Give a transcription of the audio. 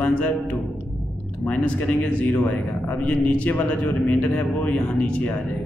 1 ज़ा 2, तो माइनस करेंगे 0 आएगा। अब ये नीचे वाला जो रिमाइंडर है वो यहाँ नीचे आ जाएगा।